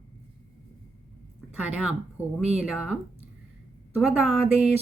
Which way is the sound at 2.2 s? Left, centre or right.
Centre.